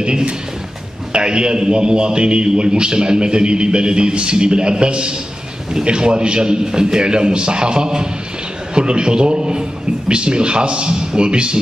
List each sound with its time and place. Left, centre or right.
0.0 s a man's voice: right